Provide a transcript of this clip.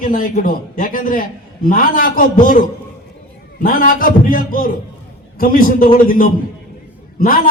ನಾಯಕರು. ಯಾಕಂದ್ರೆ ನಾನು ಹಾಕೋ ಬೋರು, ನಾನು ಹಾಕೋ ಫ್ರೀಯಾಗಿ ಬೋರು, ಕಮಿಷನ್ ತಗೊಳ್ಳೋದು ಇನ್ನೊಬ್ನು. ನಾನು.